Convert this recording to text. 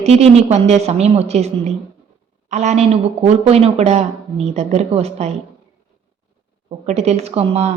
ప్రతిదీ నీకు అందే సమయం వచ్చేసింది. అలానే నువ్వు కోల్పోయినవి కూడా నీ దగ్గరకు వస్తాయి. ఒక్కటి తెలుసుకోమ్మా.